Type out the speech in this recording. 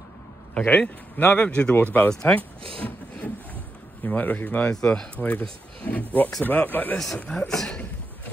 Okay, now I've emptied the water ballast tank. You might recognise the way this rocks about like this. That's